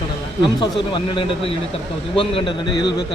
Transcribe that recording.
ನಮ್ಮ ಶಾಸಕರು ನೀವು 12 ಗಂಟೆ ಹತ್ರ ಹೇಳಿ ಕರ್ಕೋದು, 1 ಗಂಟೆ ಎಲ್ಲಿ ಬೇಕು.